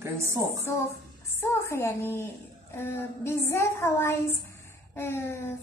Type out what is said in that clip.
كاين السوق. سوق يعني بزاف حوايج.